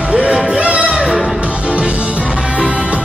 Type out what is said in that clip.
Yeah.